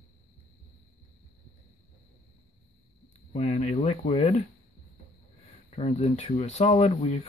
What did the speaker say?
When a liquid turns into a solid, we